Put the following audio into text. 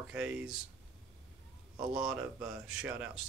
Hayes. A lot of shout outs.